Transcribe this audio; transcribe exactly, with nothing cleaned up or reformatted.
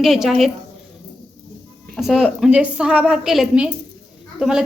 घ्यायचे आहेत. असं म्हणजे सहा भाग केलेत मी तुम्हाला.